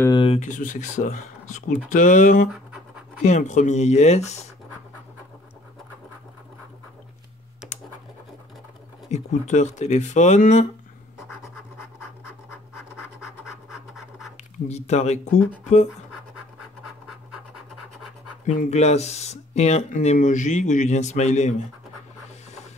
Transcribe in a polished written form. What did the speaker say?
Qu'est-ce que c'est que ça? Scooter et un premier yes. Écouteur téléphone. Guitare et coupe. Une glace et un emoji. Oui, j'ai dit un smiley, mais...